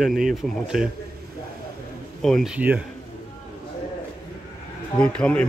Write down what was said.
Der Nähe vom Hotel. Und hier, willkommen im